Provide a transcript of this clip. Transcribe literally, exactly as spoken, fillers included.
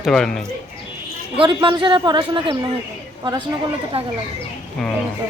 পারেন নাই। গরিব মানুষের আর পড়াশোনা কেমন হইব? পড়াশোনা করলে তো টাকা লাগে। ও। তো।